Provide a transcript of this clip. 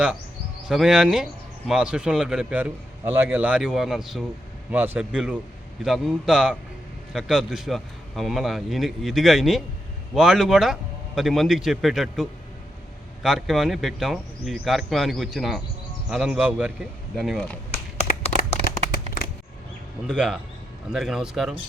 సమయాన్ని మా అసోసియేషన్లో గడిపారు. అలాగే లారీ ఓనర్సు, మా సభ్యులు ఇదంతా చక్కగా దృష్టి మన ఇదిగా అయిని వాళ్ళు కూడా 10 మందికి చెప్పేటట్టు కార్యక్రమాన్ని పెట్టాం. ఈ కార్యక్రమానికి వచ్చిన ఆనంద్ బాబు గారికి ధన్యవాదాలు. ముందుగా అందరికీ నమస్కారం.